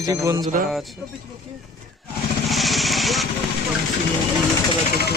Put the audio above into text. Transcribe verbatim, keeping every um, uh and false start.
বন্ধুরা। আছে। খেলা চলছে।